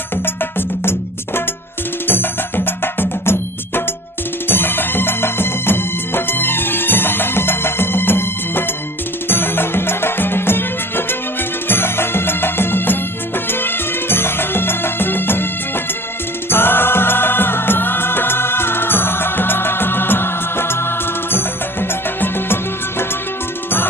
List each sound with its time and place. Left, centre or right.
2.0 s music: left
4.4 s music: left